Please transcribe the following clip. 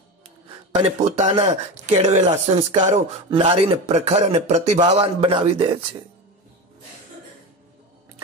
અને પોતાના કેળવેલા સંસ્કારો નારીને પ્રખર અને પ્રતિભાવાન બનાવી દે છે.